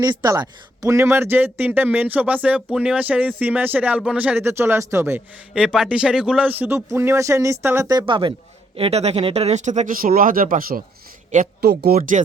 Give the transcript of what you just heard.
নিচতলায়। পূর্ণিমার যে তিনটা মেন শপ আছে, পূর্ণিমা শাড়ি, সীমা শাড়ি, আলপনা শাড়িতে চলে আসতে হবে। এই পাটি শাড়িগুলো শুধু পূর্ণিমা শাড়ি নিচতলাতে পাবেন। এটা দেখেন, এটা রেটটা থাকছে 16,500। এত গর্জিয়াস।